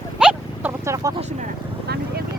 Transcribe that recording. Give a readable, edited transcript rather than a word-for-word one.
এই তোর বাচ্চারা কথা শুনে না মানুষ এগুলি।